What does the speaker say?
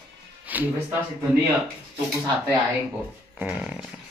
Ya wis to sidone ya tuku sate ae kok.